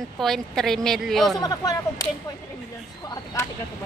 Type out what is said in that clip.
10.3 million. Oh, so makakuha na ko 10.3 million. So atik-atik na ko ba?